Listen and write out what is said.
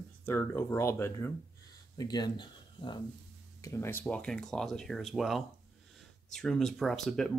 Third overall bedroom. Again, got a nice walk-in closet here as well. This room is perhaps a bit